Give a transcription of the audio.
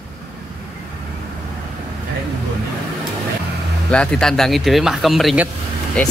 Lah ditandangi dhewe mah kemringet.